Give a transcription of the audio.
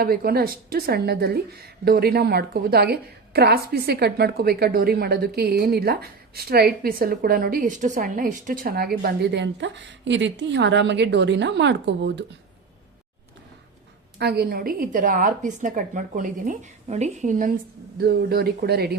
ಬೇಕು ಅಂದರೆ ಅಷ್ಟು ಸಣ್ಣದಲ್ಲಿ ಡೋರಿನ ಮಾಡ್ಕೋಬೋದು. ಹಾಗೆ ಕ್ರಾಸ್ ಪೀಸೇ ಕಟ್ ಮಾಡ್ಕೋಬೇಕಾ ಡೋರಿ ಮಾಡೋದಕ್ಕೆ ಏನಿಲ್ಲ. ಸ್ಟ್ರೈಟ್ ಪೀಸಲ್ಲೂ ಕೂಡ ನೋಡಿ ಎಷ್ಟು ಸಣ್ಣ, ಎಷ್ಟು ಚೆನ್ನಾಗಿ ಬಂದಿದೆ ಅಂತ. ಈ ರೀತಿ ಆರಾಮಾಗಿ ಡೋರಿನ ಮಾಡ್ಕೋಬೋದು. ಹಾಗೆ ನೋಡಿ, ಈ ಥರ 6 ಪೀಸ್ನ ಕಟ್ ಮಾಡ್ಕೊಂಡಿದ್ದೀನಿ. ನೋಡಿ, ಇನ್ನೊಂದು ಡೋರಿ ಕೂಡ ರೆಡಿ.